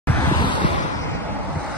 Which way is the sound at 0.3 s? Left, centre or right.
Centre.